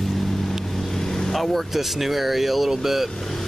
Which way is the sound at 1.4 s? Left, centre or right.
Centre.